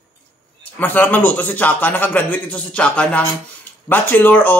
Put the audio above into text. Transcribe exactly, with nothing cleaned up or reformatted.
Masarap maluto si Chaka. Nakagraduate ito si Chaka ng Bachelor of